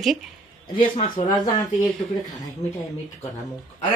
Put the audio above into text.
रेशमा छोरा जहाँ तो एक टुकड़े खाना है, मिठाई मीठ करा मुख।